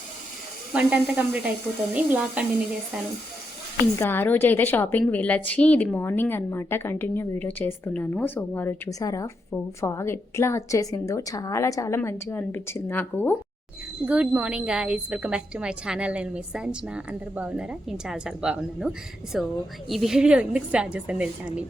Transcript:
వంట అంతా కంప్లీట్ అయిపోతుంది, వ్లాగ్ కంటిన్యూ చేస్తాను. ఇంకా ఆ రోజు అయితే షాపింగ్ వెళ్ళొచ్చి, ఇది మార్నింగ్ అనమాట, కంటిన్యూ వీడియో చేస్తున్నాను. సోమవారం చూసారా ఫాగ్ ఎట్లా వచ్చేసిందో, చాలా చాలా మంచిగా అనిపించింది నాకు. Good morning guys, welcome back to my channel. నేను మీ సంజన. అందరు బాగున్నారా? నేను చాలా చాలా బాగున్నాను. సో ఈ వీడియో ఎందుకు స్టార్ట్ చేస్తాను తెలుసా అండి?